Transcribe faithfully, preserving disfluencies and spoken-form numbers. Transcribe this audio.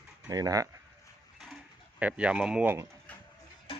นี่นะฮะ แอปยำมะม่วง